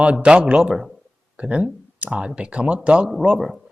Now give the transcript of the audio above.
A dog lover. 그는 become a dog lover.